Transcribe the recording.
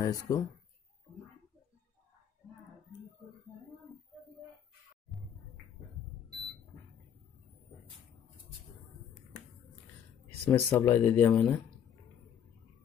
इसको। इसमें सप्लाई दे दिया मैंने।